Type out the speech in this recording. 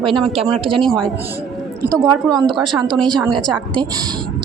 পারি না, আমার কেমন একটা জানি হয়। তো ঘর পুরো অন্ধকার, শান্ত নেই, শান গেছে আঁকতে।